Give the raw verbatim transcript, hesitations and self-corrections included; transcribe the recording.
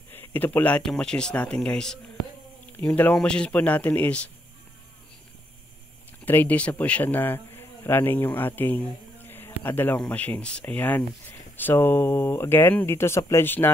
Ito po lahat yung machines natin, guys. Yung dalawang machines po natin is three days na po siya na running yung ating uh, dalawang machines. Ayan. So, again, dito sa pledge na.